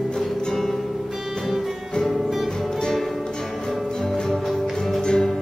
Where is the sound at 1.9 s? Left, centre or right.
Centre.